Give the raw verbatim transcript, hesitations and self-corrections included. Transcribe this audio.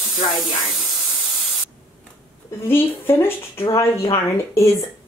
Dried yarn. The finished dry yarn is